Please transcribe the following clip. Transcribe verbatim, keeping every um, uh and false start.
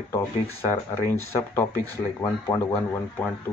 Topics are arranged subtopics like one point one, one point two.